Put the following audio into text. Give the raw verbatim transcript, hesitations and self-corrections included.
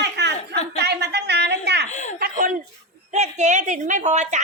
ค่ะทำใจมาตั้งนานแล้วจ้ะถ้าคนเรียกเจ๊ติดไม่พอใจ